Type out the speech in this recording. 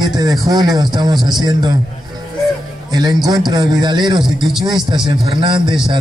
7 de julio estamos haciendo el encuentro de vidaleros y quichuistas en Fernández.